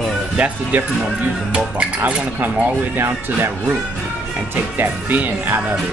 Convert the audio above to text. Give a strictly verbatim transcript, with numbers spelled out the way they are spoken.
That's the difference of using both of them. I want to come all the way down to that root and take that bend out of it.